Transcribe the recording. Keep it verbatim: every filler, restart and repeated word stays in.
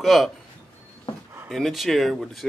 Up in the chair with the